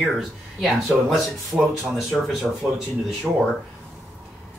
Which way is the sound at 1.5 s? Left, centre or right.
Right.